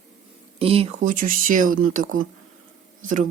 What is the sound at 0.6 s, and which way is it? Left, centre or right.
Speech, right.